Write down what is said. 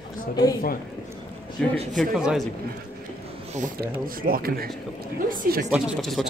So don't front. Here comes Isaac. Oh, what the hell? Walking. Let me see. Watch this, watch this, watch.